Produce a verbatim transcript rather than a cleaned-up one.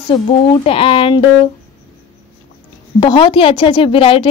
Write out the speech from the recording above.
Boot and बहुत ही अच्छे अच्छे वैरायटी।